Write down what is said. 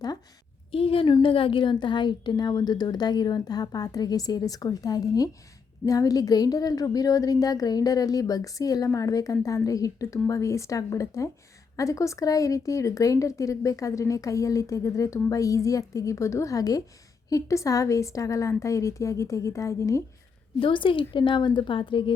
ಈಗ ನುಣ್ಣಗಾಗಿರುವಂತಹ ಹಿಟ್ಟನ್ನು ಒಂದು ದೊಡ್ಡದಾಗಿರುವಂತಹ ಪಾತ್ರೆಗೆ ಸೇರಿಸ್ಕೊಳ್ತಾ ಇದ್ದೀನಿ. ನಾವಿಲ್ಲಿ ಗ್ರೈಂಡರಲ್ಲಿ ರುಬ್ಬಿರೋದ್ರಿಂದ ಗ್ರೈಂಡರಲ್ಲಿ ಬಗ್ಸಿ ಎಲ್ಲ ಮಾಡಬೇಕಂತ ಅಂದರೆ ಹಿಟ್ಟು ತುಂಬ ವೇಸ್ಟ್ ಆಗಿಬಿಡುತ್ತೆ. ಅದಕ್ಕೋಸ್ಕರ ಈ ರೀತಿ ಗ್ರೈಂಡರ್ ತಿರುಗಬೇಕಾದ್ರೇ ಕೈಯಲ್ಲಿ ತೆಗೆದ್ರೆ ತುಂಬ ಈಸಿಯಾಗಿ ತೆಗಿಬೋದು, ಹಾಗೆ ಹಿಟ್ಟು ಸಹ ವೇಸ್ಟ್ ಆಗಲ್ಲ ಅಂತ ಈ ರೀತಿಯಾಗಿ ತೆಗಿತಾ ಇದ್ದೀನಿ. ದೋಸೆ ಹಿಟ್ಟನ್ನು ಒಂದು ಪಾತ್ರೆಗೆ.